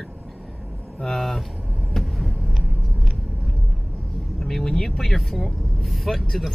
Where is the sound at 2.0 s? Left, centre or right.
Centre.